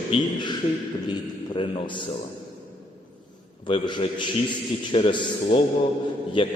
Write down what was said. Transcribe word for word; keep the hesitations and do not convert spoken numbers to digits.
Більший плід приносила. Ви вже чисті через слово, яке